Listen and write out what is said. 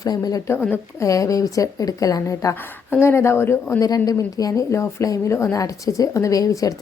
ഫ്ലെയിമിലിട്ട് ഒന്ന് വേവിച്ച് എടുക്കലാണ് കേട്ടോ. അങ്ങനെ ഇതാ ഒരു 1-2 മിനിറ്റ് ഞാൻ ലോ ഫ്ലെയിമിൽ ഒന്ന് അടച്ചിട്ട് ഒന്ന് വേവിച്ചെടുത്ത്.